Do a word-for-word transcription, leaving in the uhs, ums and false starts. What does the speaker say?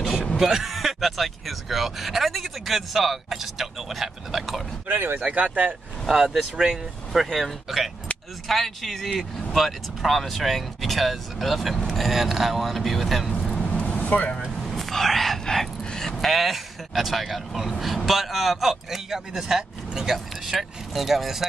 But that's like his girl. And I think it's a good song. I just don't know what happened to that chorus. But anyways, I got that, uh, this ring for him. Okay, this is kind of cheesy, but it's a promise ring because I love him and I want to be with him forever. Forever. And that's why I got it for him. But, um, oh, and he got me this hat, and he got me this shirt, and he got me this